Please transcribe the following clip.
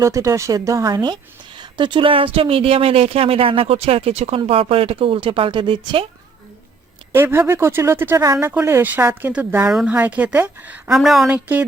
লতিটাও সেদ্ধ হয়নি। তো চুলার আঁচটা মিডিয়ামে রেখে আমি রান্না করছি, আর কিছুক্ষণ পর পর এটাকে উল্টে পাল্টে দিচ্ছি। এভাবে কচুরলতিটা রান্না করলে এর স্বাদ কিন্তু দারুণ হয় খেতে। আমরা অনেকেই